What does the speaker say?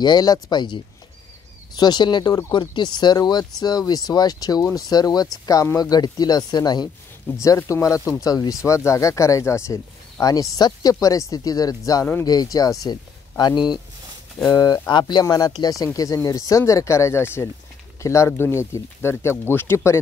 यायलाच पाहिजे. सोशल नेटवर्कवरती सर्वच विश्वास ठेवून सर्वच कामं घडतील असं नाही. जर तुम्हाला तुमचा विश्वास जागा करायचा असेल आणि सत्य परिस्थिती जर जाणून घ्यायची असेल आणि आपल्या मनातल्या शंकेचं निरसन जर करायचं असेल खिलार दुनियेतील, तर त्या गोष्टीपर्यंत.